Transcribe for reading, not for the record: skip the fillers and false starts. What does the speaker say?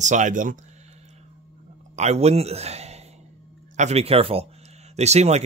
Inside them. I wouldn't have to be careful. They seem like